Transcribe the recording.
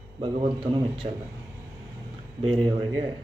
ಭಗವಂತನೂ ಮೆಚ್ಚಲ್ಲ. ಬೇರೆಯವರಿಗೆ.